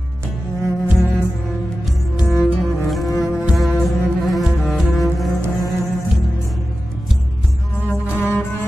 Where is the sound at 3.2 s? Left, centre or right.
Centre.